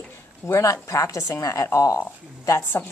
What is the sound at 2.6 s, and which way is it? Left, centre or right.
Speech, left.